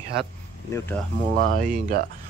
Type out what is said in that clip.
Lihat, ini udah mulai nggak